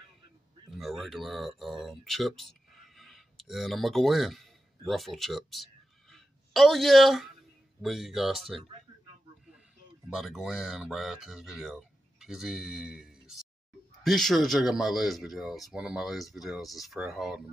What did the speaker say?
You know, regular chips. And I'm gonna go in. Ruffle chips. Oh yeah! What do you guys think? I'm about to go in right after this video. Peace. Be sure to check out my latest videos. One of my latest videos is Fred Hall.